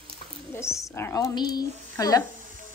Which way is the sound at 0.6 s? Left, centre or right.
Centre.